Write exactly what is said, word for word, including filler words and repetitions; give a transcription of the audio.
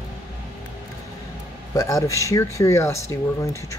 But out of sheer curiosity, we're going to try.